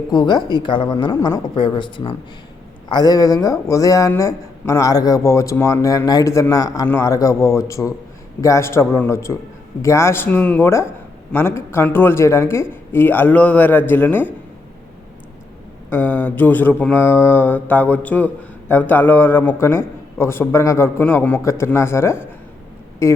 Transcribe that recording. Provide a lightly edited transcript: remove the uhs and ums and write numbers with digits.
ఎక్కువగా ఈ కలబందను మనం ఉపయోగిస్తున్నాం. అదేవిధంగా ఉదయాన్నే మనం అరగకపోవచ్చు, నైట్ తిన్న అన్నం అరగకపోవచ్చు, గ్యాస్ ట్రబుల్ ఉండవచ్చు. గ్యాస్ను కూడా మనకి కంట్రోల్ చేయడానికి ఈ అలోవెరా జెల్ని జ్యూస్ రూపంలో తాగొచ్చు. లేకపోతే అలోవెరా ముక్కని ఒక శుభ్రంగా కడుక్కొని ఒక ముక్క తిన్నా సరే. ఈ.